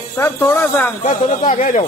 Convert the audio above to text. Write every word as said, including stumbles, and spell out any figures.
Sir थोड़ा सा। Sir थोड़ा सा आगे आ जाओ।